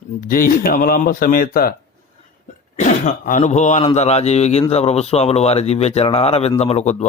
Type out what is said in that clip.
జై అమలాంబ సమేత అనుభవానంద రాజయోగీంద్ర ప్రభుస్వాముల వారి దివ్య చరణారవిందములకు.